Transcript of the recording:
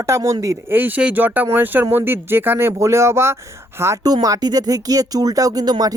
মন্দির, এই সেই জটা মহেশ্বর মন্দির যেখানে ভোলে বাবা হাঁটু মাটিতে ঠেকিয়ে চুলটাও কিন্তু মাটি।